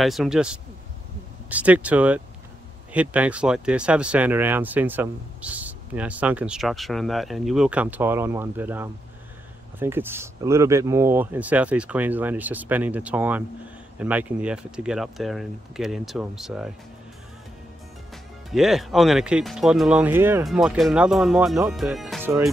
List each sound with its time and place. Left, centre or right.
0.0 s speech: centre
18.1 s speech: centre